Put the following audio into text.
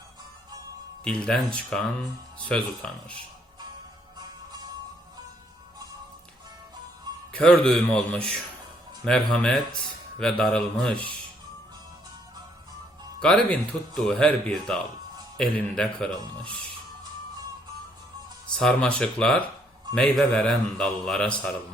Dilden çıkan söz utanır. Kör düğüm olmuş, merhamet ve darılmış. Garibin tuttuğu her bir dal elinde kırılmış. Sarmaşıklar meyve veren dallara sarılmış.